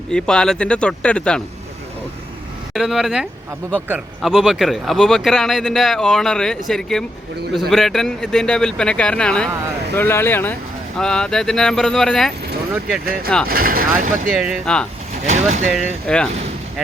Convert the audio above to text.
ഈ പാലത്തിന്റെ തൊട്ടടുത്താണ്. ഓക്കെ. എന്ന് പറഞ്ഞേ? അബുബക്കർ. അബൂബക്കർ. അബൂബക്കറാണ് ഇതിന്റെ ഓണർ. ശരിക്കും സുബ്രേട്ടൻ ഇതിന്റെ വിൽപ്പനക്കാരനാണ്, തൊഴിലാളിയാണ്. അദ്ദേഹത്തിന്റെ നമ്പർ എന്ന് പറഞ്ഞേ? 98 47 77.